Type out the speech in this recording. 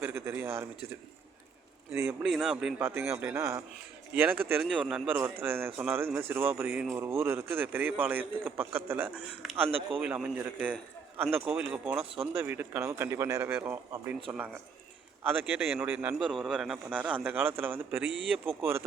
பேருக்கு தெரிய ஆரம்பிச்சிது. இது எப்படின்னா அப்படின்னு பார்த்தீங்க அப்படின்னா, எனக்கு தெரிஞ்ச ஒரு நண்பர் ஒருத்தர் எனக்கு சொன்னார், இது மாதிரி சிறுவாபுரின்னு ஒரு ஊர் இருக்குது, பெரியபாளையத்துக்கு பக்கத்தில் அந்த கோவில் அமைஞ்சிருக்கு, அந்த கோவிலுக்கு போனால் சொந்த வீடு கனவு கண்டிப்பாக நிறைவேறும் அப்படின்னு சொன்னாங்க. அதை கேட்ட என்னுடைய நண்பர் ஒருவர் என்ன பண்ணார், அந்த காலத்தில் வந்து பெரிய போக்குவரத்து.